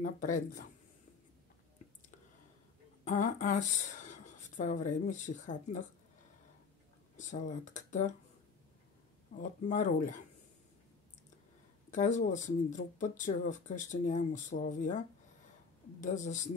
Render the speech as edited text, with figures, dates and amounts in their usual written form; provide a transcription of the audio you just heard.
Напредва. А аз в това време си хапнах салатката от маруля. Казвала съм и друг път, че вкъщи нямам условия да заснемам.